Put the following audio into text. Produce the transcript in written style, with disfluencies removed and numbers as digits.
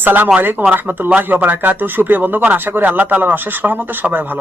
আসসালামু আলাইকুম রহমতুল্লাহি ওয়া বারাকাতুহু। সুপ্রিয় বন্ধুগণ, আশা করি আল্লাহ তাআলার অশেষ রহমতে সবাই ভালো।